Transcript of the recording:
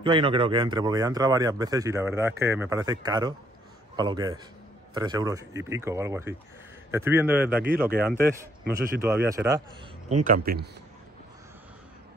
Yo ahí no creo que entre, porque ya he entrado varias veces y la verdad es que me parece caro para lo que es. 3 euros y pico o algo así. Estoy viendo desde aquí lo que antes, no sé si todavía será, un camping.